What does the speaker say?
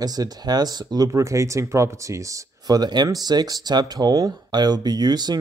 as it has lubricating properties. For the M6 tapped hole, I'll be using